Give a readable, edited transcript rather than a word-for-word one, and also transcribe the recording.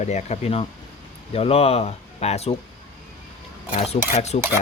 ลาแดกครับพี่น้อง เดี๋ยวรอปลาสุก ปลาสุกผักสุกกะ